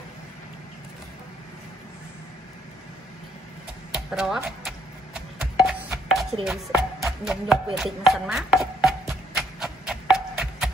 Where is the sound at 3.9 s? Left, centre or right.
Centre.